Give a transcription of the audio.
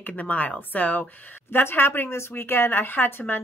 The mile. So that's happening this weekend. I had to mention.